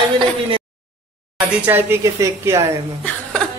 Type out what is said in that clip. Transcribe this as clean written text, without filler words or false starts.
भी नहीं पीने, आधी चाय पी के फेंक के आए हम।